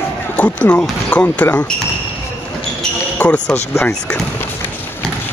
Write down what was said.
Kutno kontra Korsarz Gdańsk.